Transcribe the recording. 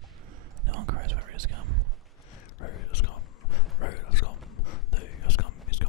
No one cries about Raider scum. Raider scum, Raider scum, they are scum, scum.